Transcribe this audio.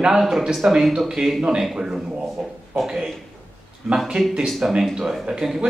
Un altro testamento che non è quello nuovo. Ok, ma che testamento è? Perché anche questo